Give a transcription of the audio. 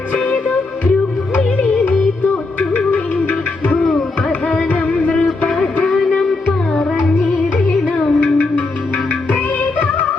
ചെയ്തു രുക്മിണി നീ തോറ്റുവെങ്കിൽ ഭൂപതനം നൃപതനം പറഞ്ഞിടണം.